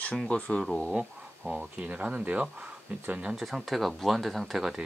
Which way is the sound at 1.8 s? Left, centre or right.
Right.